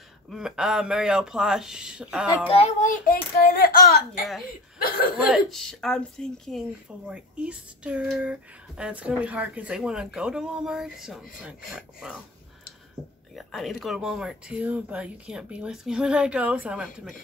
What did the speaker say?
Mario plush. Yeah, which I'm thinking for Easter, and it's gonna be hard because they want to go to Walmart, so it's like, well, I need to go to Walmart too, but you can't be with me when I go, so I'm gonna have to make a